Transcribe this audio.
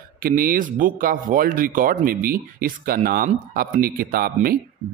Guinness book of world record में भी इसका नाम अपनी किताब में।